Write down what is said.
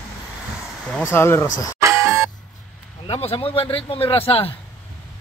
Vamos a darle, raza. Andamos a muy buen ritmo, mi raza.